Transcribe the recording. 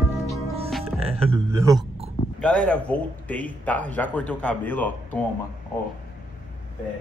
Cê é louco. Galera, voltei, tá? Já cortei o cabelo, ó. Toma, ó.